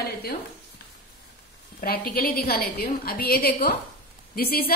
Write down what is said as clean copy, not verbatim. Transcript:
लेती हूँ, प्रैक्टिकली दिखा लेती हूँ। अभी ये देखो, this is.